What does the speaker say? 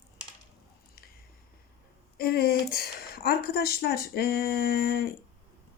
Evet arkadaşlar.